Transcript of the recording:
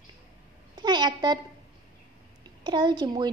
ថ្ងៃអាទិត្យត្រូវជាមួយ។